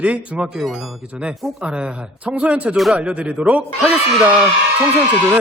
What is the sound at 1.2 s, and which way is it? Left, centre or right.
Speech, right.